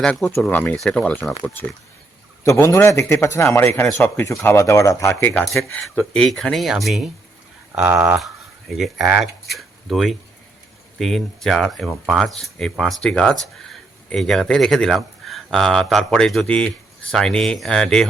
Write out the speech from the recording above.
রাখবো, চলুন আমি সেটাও আলোচনা করছি। তো বন্ধুরা দেখতেই পাচ্ছেন আমার এখানে সব কিছু খাওয়া দাওয়াটা থাকে গাছের। তো এইখানেই আমি এই যে 1, 2, 3, 4 এবং 5, এই 5টি গাছ এই জায়গাতে রেখে দিলাম। তারপরে যদি সাইনি ডে।